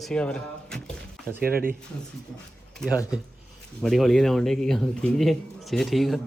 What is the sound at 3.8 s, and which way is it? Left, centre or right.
A man's voice, centre.